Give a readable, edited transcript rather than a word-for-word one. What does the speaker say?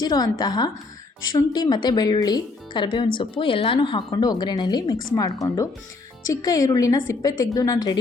ಇರುವಂತಹ ಶುಂಠಿ ಮತ್ತು ಬೆಳ್ಳುಳ್ಳಿ, ಕರಿಬೇವಿನ ಸೊಪ್ಪು ಎಲ್ಲನೂ ಹಾಕ್ಕೊಂಡು ಒಗ್ಗರಣೆಯಲ್ಲಿ ಮಿಕ್ಸ್ ಮಾಡಿಕೊಂಡು ಚಿಕ್ಕ ಈರುಳ್ಳಿನ ಸಿಪ್ಪೆ ತೆಗೆದು ನಾನು ರೆಡಿ.